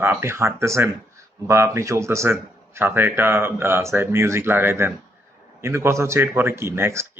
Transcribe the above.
আপনি হাঁটতেছেন বা আপনি চলতেছেন, সাথে একটা স্যাড মিউজিক লাগাই দেন। কিন্তু কথা হচ্ছে এরপরে কি, নেক্সট কি?